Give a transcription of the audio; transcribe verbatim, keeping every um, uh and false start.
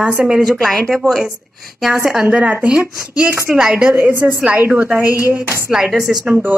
यहाँ से मेरे जो क्लाइंट है वो यहाँ से अंदर आते हैं। ये एक स्लाइडर, ऐसे स्लाइड होता है, ये एक slider system door.